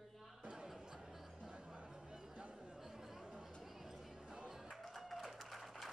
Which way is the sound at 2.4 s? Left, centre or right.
Right.